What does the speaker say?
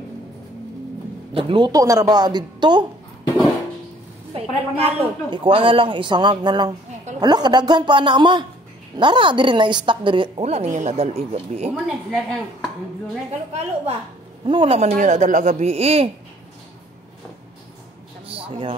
Nagluto na ra ba didto? Kalo. Ikuha na lang, isangag na lang. Hala, kadaghan pa ana ma. Nara diri na stock diri. Wala ninyo nadal gabi eh. Kalo-kalo ba? Ano wala man ninyo nadala gabi eh? Sige.